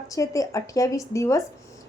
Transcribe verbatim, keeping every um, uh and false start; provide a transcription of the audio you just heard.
છે તે અઠ્યાવીસ દિવસ.